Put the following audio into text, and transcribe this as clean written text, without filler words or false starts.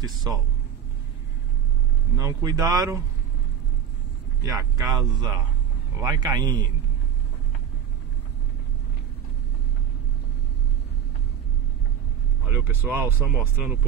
De sol. Não cuidaram e a casa vai caindo. Valeu, pessoal, só mostrando um